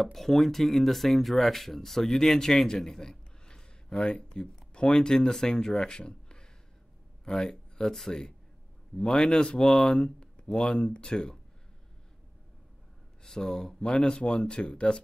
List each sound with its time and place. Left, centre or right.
0.0 s speech: centre
13.2 s speech: centre